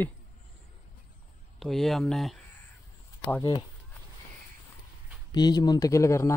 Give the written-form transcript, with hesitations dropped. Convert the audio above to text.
तो ये हमने आगे बीज मुंतकिल करना।